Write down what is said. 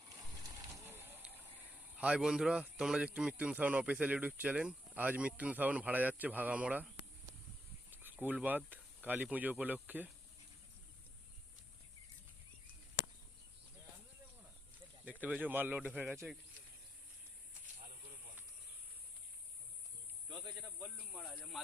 High বন্ধুরা, তোমরা দেখছো মৃত্যুন sound official YouTube channel. আজ মৃত্যুন সাউন্ড ভাড়া যাচ্ছে ভাগামোড়া স্কুল বাঁধ কালী পুজো উপলক্ষে। দেখতে পেয়েছো মাল লোড হয়ে গেছে।